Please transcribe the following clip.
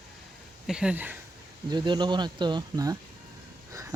এখানে যদিও লবণাক্ত না।